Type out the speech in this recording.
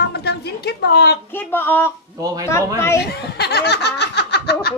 บันเทิงศิลป์คิดบอก คิดบ่ออก โตไป กลับ โตมัน ไปเลยค่ะ